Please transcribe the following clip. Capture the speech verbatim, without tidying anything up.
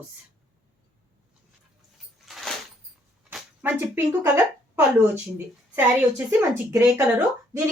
మంచి pink colour పళ్ళు వచ్చింది. శారీ వచ్చేసి మంచి గ్రే కలరు. దీనికి.